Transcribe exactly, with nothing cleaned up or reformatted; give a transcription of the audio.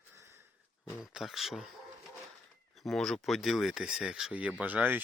Ну, так що можу поділитися, якщо є бажаючі.